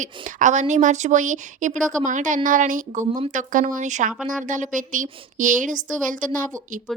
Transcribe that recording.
అవన్నీ మర్చిపోయి ఇప్పుడు ఒక మాట అన్నారని గుమ్మం తొక్కను అని శాపనార్థాలు పెట్టి ఏడుస్తూ వెళ్తున్నావు. ఇప్పుడు.